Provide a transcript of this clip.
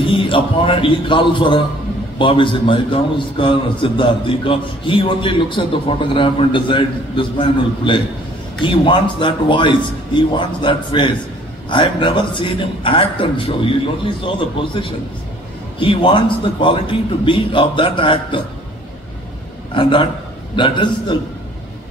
He calls for a Bobby Simha, he calls for a Siddharth, he only looks at the photograph and decides this man will play. He wants that voice, he wants that face. I have never seen him act and show. He only saw the positions. He wants the quality to be of that actor. And that is the